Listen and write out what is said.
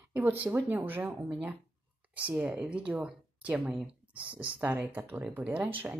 И вот сегодня уже у меня все видео, те мои старые, которые были раньше,